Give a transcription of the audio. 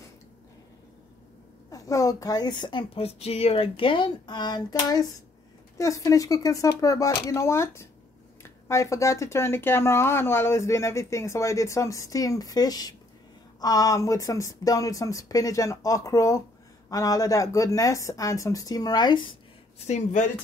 Hello guys, Empress G here again, and guys, just finished cooking supper, but you know what? I forgot to turn the camera on while I was doing everything, so I did some steamed fish with some spinach and okra and all of that goodness, and some steamed rice, steamed vegetables.